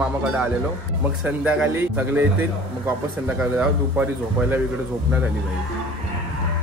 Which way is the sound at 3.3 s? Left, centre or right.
Centre.